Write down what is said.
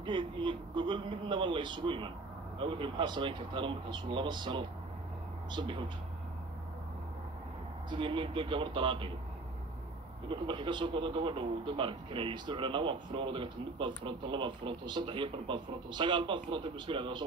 Geed iyo gogol midnaba la isugu iman. Baa wuxuu yidhi, maxaa samayn kartaana? Markaasuu 2 sano Musabix u jira sidii nin dee gabarh dalaaqayo. Ninku markay ka soo godo gabadha uu de maaragta kareeyeysta, wuxuu dhanaa waa ku furan odaga, mid baad furanto, labaad furanto, saddex iyo bar baad furanto, sagaal baad furantay buu iska yidhahdaa.